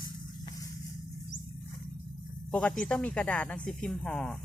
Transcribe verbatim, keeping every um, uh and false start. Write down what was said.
ปกติต้องมีกระดาษหนังสือพิมพ์ห่อ